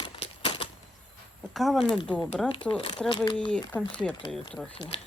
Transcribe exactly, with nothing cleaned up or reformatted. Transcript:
Кава не добра, то треба її конфетою трохи.